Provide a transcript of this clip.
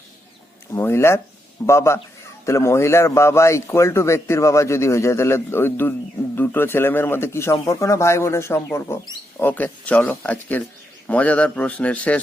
মহিলার বাবা। তাহলে মহিলার বাবা ইকুয়াল টু ব্যক্তির বাবা যদি হয়ে যায়, তাহলে ওই দুটো ছেলে মেয়ের মধ্যে কি সম্পর্ক না ভাই বোনের সম্পর্ক? ওকে, চলো আজকের মজাদার প্রশ্নের শেষ।